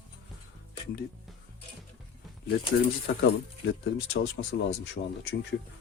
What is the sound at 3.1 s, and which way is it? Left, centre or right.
Speech, left.